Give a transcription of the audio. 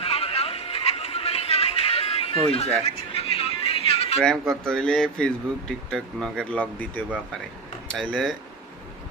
হইছে প্রেম করতে হইলে ফেসবুক, টিকটক নগের লক দিতে পারে, তাইলে।